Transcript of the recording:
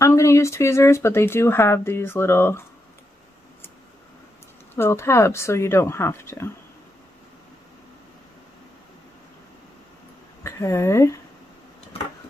I'm going to use tweezers, but they do have these little tabs, so you don't have to. Okay.